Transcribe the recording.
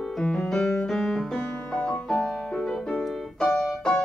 (no speech)